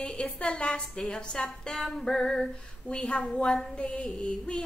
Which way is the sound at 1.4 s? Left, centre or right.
Centre.